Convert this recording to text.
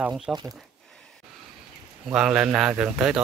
Không sót được. Quang lên gần tới tổ.